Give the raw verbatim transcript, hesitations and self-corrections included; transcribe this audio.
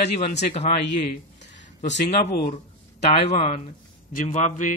जी one से कहाँ आइए तो सिंगापुर, ताइवान, जिम्बाब्वे।